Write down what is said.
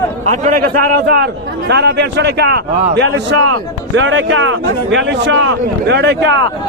800 টাকা, 4000, 4200 টাকা, 4200, 2 টাকা, 4200, 2 টাকা।